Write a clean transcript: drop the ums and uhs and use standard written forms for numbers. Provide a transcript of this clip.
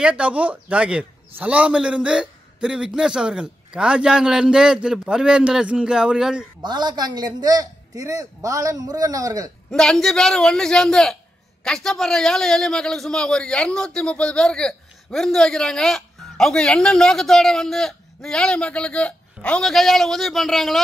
அபு தாகிர். சலாமிலிருந்து திரு விக்னேஷ் அவர்கள். காஜாங்கிலிருந்து திரு பர்வேந்திர சிங் அவர்கள். பாலாகாங்கிலிருந்து திரு பாலன் முருகன் அவர்கள். இந்த 5 பேரும் ஒன்று சேர்ந்து கஷ்டப்படுற ஏழை எளிய மக்களுக்கு சும்மா ஒரு 230 பேருக்கு விருந்து வைக்கிறாங்க. அவங்க என்ன நோக்கத்தோட வந்து இந்த ஏழை மக்களுக்கு அவங்க கையால் உதவி பண்ணுறாங்களோ.